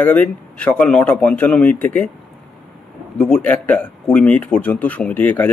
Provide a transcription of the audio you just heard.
লাগাবেন। সকাল 9টা 55 মিনিট থেকে দুপুর 1টা 20 মিনিট পর্যন্ত সময়টিকে কাজে।